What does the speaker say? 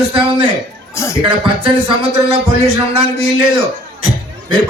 ఉంది. ఇక్కడ పచ్చని సముద్రంలో పొల్యూషన్ ఉండడానికి వీలు లేదు. మీరు.